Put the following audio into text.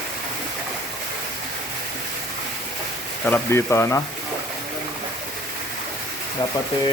Sarap dito, ano? Dapat eh.